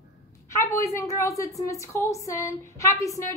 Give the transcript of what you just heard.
Hi, boys and girls, it's Miss Coulson. Happy snow